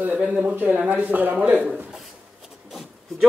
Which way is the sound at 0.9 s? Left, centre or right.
Right.